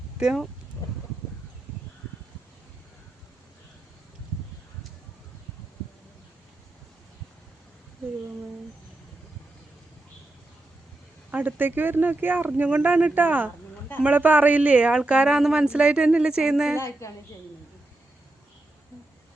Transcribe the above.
സത്യം. ദൈവമേ. അടുത്തേക്ക് വരുന്നൊക്കെ അറിഞ്ഞുകൊണ്ടാണ് കേട്ടാ. നമ്മളെ പറയില്ലേ, ആൾക്കാരാന്ന് മനസ്സിലായിട്ട് തന്നെയല്ലേ ചെയ്യുന്നേ. ചെയ്യുന്നത്.